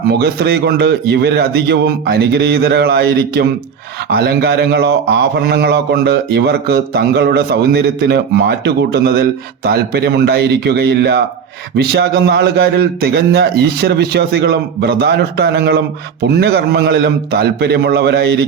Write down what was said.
മുഖശ്രീ കൊണ്ട് ഇവരധികവും അനുഗ്രഹീതരായിരിക്കും. അലങ്കാരങ്ങളോ ആഭരണങ്ങളോ കൊണ്ട് ഇവർക്ക് തങ്ങളുടെ സൗന്ദര്യത്തിന് മാറ്റുകൂട്ടുന്നതിൽ താല്പര്യമുണ്ടായിരിക്കുകയില്ല. വിശാഖം നാളുകാരിൽ തികഞ്ഞ ഈശ്വരവിശ്വാസികളും വ്രതാനുഷ്ഠാനങ്ങളും പുണ്യകർമ്മങ്ങളിലും താല്പര്യമുള്ളവരായിരിക്കും.